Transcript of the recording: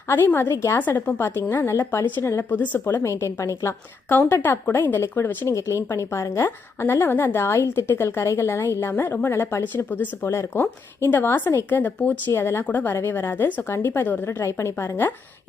அதே மாதிரி கேஸ் அடுப்பும் பார்த்தீங்கன்னா நல்லா பளிச்சுன்னு நல்லா புதுசு போல் மெயின்டைன் பண்ணிக்கலாம். கவுண்டர் டாப் கூட இந்த லிக்விட் வச்சு நீங்கள் க்ளீன் பண்ணி பாருங்கள். அதனால வந்து அந்த ஆயில் திட்டுகள் கரைகள் எல்லாம் இல்லாமல் ரொம்ப நல்லா பளிச்சுன்னு புதுசு போல் இருக்கும். இந்த வாசனைக்கு அந்த பூச்சி அதெல்லாம் கூட வரவே வராது. ஸோ கண்டிப்பாக இது ஒரு தடவை ட்ரை பண்ணி பாருங்கள்.